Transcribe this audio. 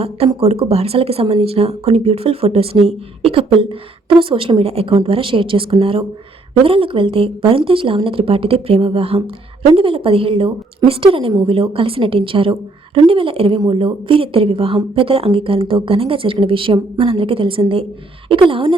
తమ కొడుకు బారసాలకి సంబంధించిన కొన్ని బ్యూటిఫుల్ ఫొటోస్ని ఈ కపుల్ తమ social media account ద్వారా షేర్ చేసుకున్నారు. వివరాలకు వెళ్తే వరుణ్ తేజ్, లావణ్య త్రిపాఠిది ప్రేమ వివాహం. 2017లో మిస్టర్ అనే మూవీలో కలిసి నటించారు. 2023లో వీరిద్దరి వివాహం పెద్దల అంగీకారంతో ఘనంగా జరిగిన విషయం మనందరికీ తెలిసిందే. ఇక లావణ్య